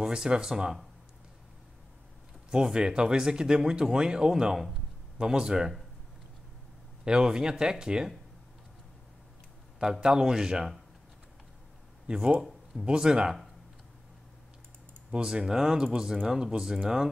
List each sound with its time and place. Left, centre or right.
0.0 s speech: centre
2.5 s speech: centre
7.1 s speech: centre
9.8 s speech: centre
12.1 s speech: centre
15.0 s speech: centre